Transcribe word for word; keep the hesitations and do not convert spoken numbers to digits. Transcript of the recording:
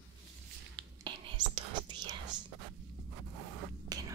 En estos días que no.